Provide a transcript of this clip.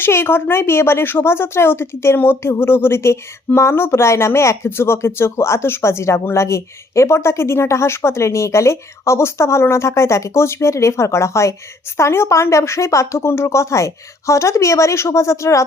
এই ঘটনায় বিয়েবাড়ির শোভাযাত্রায় অতিথিদের মধ্যে হুড়োহুড়িতে মানব রায় নামে এক যুবকের চোখ আতশবাজির আগুন লাগে। এরপর তাকে দিনহাটা হাসপাতালে নিয়ে গেলে অবস্থা ভালো না থাকায় তাকে কোচবিহারে রেফার করা হয়। স্থানীয় পান ব্যবসায়ী পার্থ কুণ্ডুর কথায়, হঠাৎ বিয়েবাড়ির শোভাযাত্রার